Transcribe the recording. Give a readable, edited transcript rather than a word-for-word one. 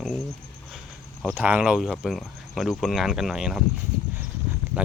เอาทางเราอยู่ครับเพิ่งมาดูผลงานกันหน่อยนะครับ หลัง